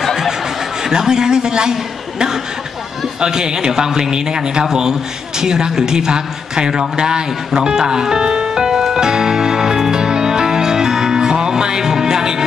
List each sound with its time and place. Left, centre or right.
0.0 s snicker: centre
0.8 s a man's voice: centre
5.4 s a sound: centre